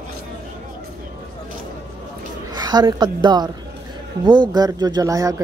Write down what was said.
हर कद्दार, वो घर जो जलाया गया।